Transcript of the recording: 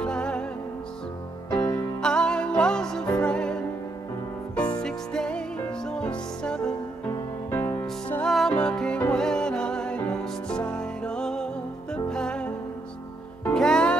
Class. I was a friend for 6 days or 7. The summer came when I lost sight of the past.